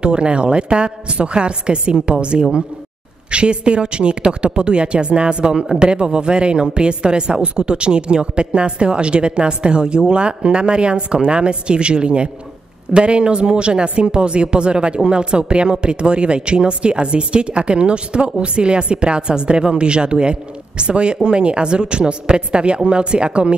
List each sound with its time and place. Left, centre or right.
0.0 s speech: right